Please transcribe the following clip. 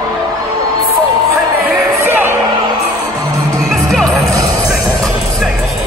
Hands up! Let's go! Shake, shake.